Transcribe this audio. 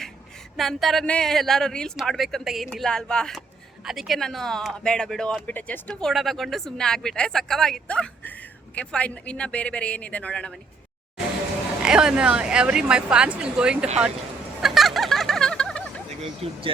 ನಂತರನೇ ಎಲ್ಲರೂ ರೀಲ್ಸ್ ಮಾಡ್ಬೇಕಂತ ಏನಿಲ್ಲ ಅಲ್ವಾ? ಅದಕ್ಕೆ ನಾನು ಬೇಡ ಬಿಡು ಅಂದ್ಬಿಟ್ಟೆ. ಜಸ್ಟ್ ಫೋಟೋ ತಗೊಂಡು ಸುಮ್ಮನೆ ಆಗ್ಬಿಟ್ಟೆ. ಸಕ್ಕತ್ತಾಗಿತ್ತು. Okay, fine. ಇನ್ನು ಬೇರೆ ಬೇರೆ ಏನಿದೆ ನೋಡೋಣ ಬನ್ನಿ. Every my fans will going to hurt. They're going to.